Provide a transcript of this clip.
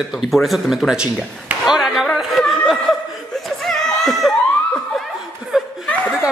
Y por eso te meto una chinga. ¡Ahora, cabrón!